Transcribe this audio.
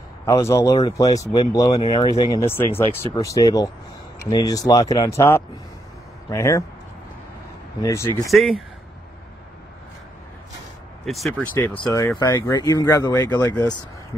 I was all over the place, wind blowing and everything, and this thing's like super stable. And then you just lock it on top right here. And as you can see, it's super stable. So if I even grab the weight, go like this,